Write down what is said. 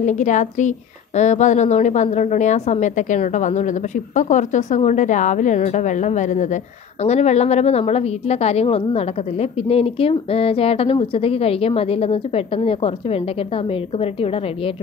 അല്ലെങ്കിൽ രാത്രി 11 മണി 12 മണി ആ സമയത്തൊക്കെയാണ് കേട്ടോ വന്നുകൊണ്ടിരുന്നത്. പക്ഷേ ഇപ്പോൾ കുറച്ച് ദിവസം കൊണ്ട് രാവിലെയാണ് കേട്ടോ വെള്ളം വരുന്നത്. അങ്ങനെ വെള്ളം വരുമ്പോൾ നമ്മളെ വീട്ടിലെ കാര്യങ്ങളൊന്നും നടക്കത്തില്ലേ. പിന്നെ എനിക്കും ചേട്ടനും ഉച്ചത്തേക്ക് കഴിക്കാൻ മതിയല്ലെന്ന് വെച്ച് പെട്ടെന്ന് ഞാൻ കുറച്ച് വെണ്ടയ്ക്കെടുത്ത് ആ മെഴുക്ക് പുരട്ടി ഇവിടെ റെഡിയായിട്ടുണ്ട്.